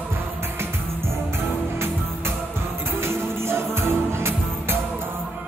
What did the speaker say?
Ik wil je booty zo.